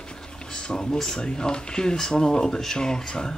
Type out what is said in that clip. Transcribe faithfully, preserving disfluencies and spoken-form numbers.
So we'll see. I'll do this one a little bit shorter.